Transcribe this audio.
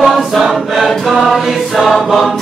Wangsanpat ga i sa bam.